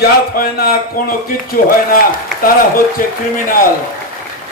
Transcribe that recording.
জাত হয় না, কোনো কিচ্ছু হয় না, তারা হচ্ছে ক্রিমিনাল।